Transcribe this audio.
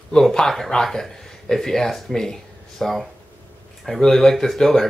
Little pocket rocket, if you ask me. So I really like this build. I